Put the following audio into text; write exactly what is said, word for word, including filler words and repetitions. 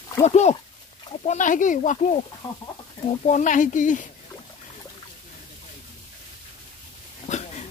Waduh. Apa neh iki? Waduh. Apa neh iki?